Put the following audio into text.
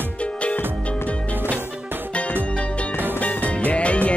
Yeah.